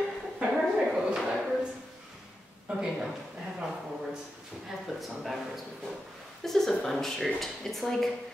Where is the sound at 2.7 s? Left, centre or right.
Centre.